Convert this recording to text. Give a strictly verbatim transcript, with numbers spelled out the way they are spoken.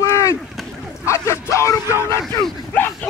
In. I just told him don't let you block the